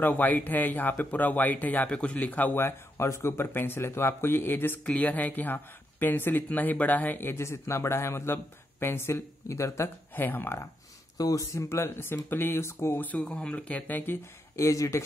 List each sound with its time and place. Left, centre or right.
0.0 s speech: left
10.1 s speech: left
11.1 s speech: left
13.3 s speech: centre
14.6 s speech: left